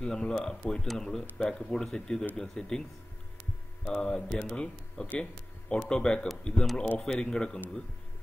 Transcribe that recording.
നമ്മൾ പോയിട്ട് നമ്മൾ backup board set ചെയ്ത് വെക്കുന്ന settings, general, okay, auto backup. ഇത് നമ്മൾ ഓഫ് ആയിരിക്കും കിടക്കുന്നത്.